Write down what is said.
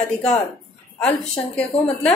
अधिकार, अल्पसंख्यकों मतलब।